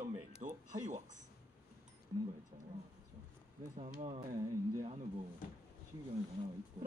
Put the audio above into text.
메일도 하이웍스. 있는 거였잖아요. 그렇죠. 그래서 아마 이제 안 후보 심경의 변화가 있고.